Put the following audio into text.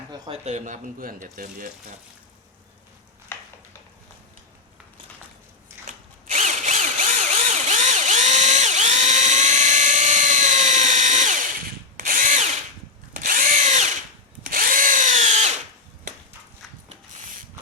ค่อยๆเติมนะครับเพื่อนๆอย่าเติมเยอะครับ